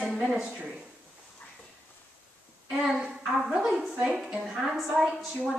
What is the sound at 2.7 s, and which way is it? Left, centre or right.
A child's voice, centre.